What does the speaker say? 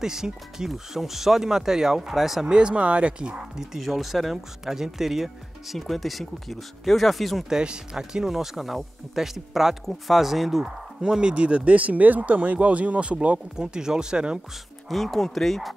55 quilos. Então, só de material, para essa mesma área aqui de tijolos cerâmicos, a gente teria 55 quilos. Eu já fiz um teste aqui no nosso canal, um teste prático, fazendo uma medida desse mesmo tamanho, igualzinho ao nosso bloco, com tijolos cerâmicos, e encontrei